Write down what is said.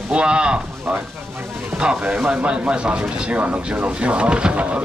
有啊，来，拍平，莫三箱一箱啊，两箱两箱啊，好。